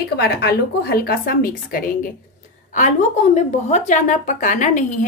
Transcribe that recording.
एक बार आलू को हल्का सा मिक्स करेंगे। आलूओं को हमें बहुत ज़्यादा पकाना नहीं है।